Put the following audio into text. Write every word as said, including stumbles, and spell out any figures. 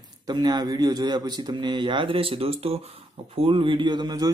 તમને આ વિડીયો જોયા પછી તમને યાદ રહેશે. દોસ્તો, ફૂલ વિડીયો તમે જોજો.